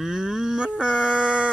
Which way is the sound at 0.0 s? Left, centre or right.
Centre.